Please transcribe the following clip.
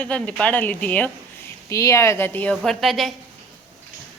પાડા લીધી એમ તી આવે ગયા તી ભરતા જાય.